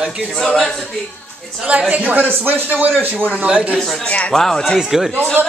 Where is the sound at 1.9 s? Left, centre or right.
Right.